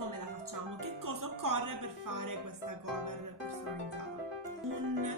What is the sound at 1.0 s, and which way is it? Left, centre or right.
A woman's voice, right.